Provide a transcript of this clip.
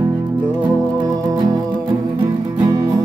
Lord.